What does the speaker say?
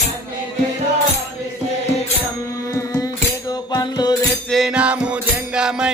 సన్నిధిలో అభిషేకం. తెగు పండ్లు తెచ్చినాము జంగమై.